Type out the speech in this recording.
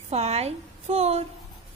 5, 4.